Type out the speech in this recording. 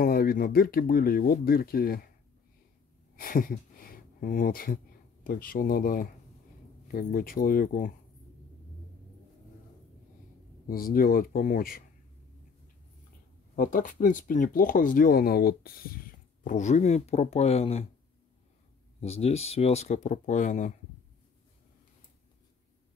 Видно, дырки были, и вот дырки. Вот. Так что надо как бы человеку сделать, помочь. А так, в принципе, неплохо сделано. Вот пружины пропаяны. Здесь связка пропаяна.